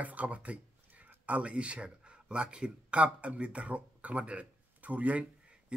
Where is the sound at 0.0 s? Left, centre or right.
Right.